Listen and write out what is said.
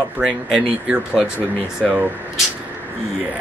Bring any earplugs with me, so yeah.